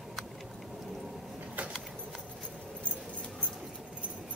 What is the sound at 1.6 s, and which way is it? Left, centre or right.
Keys jangling, right.